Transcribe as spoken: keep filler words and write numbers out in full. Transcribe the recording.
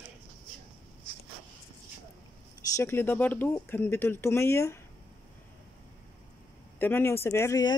الشكل ده برضو كان بتلتمية تمانية وسبعين ريال.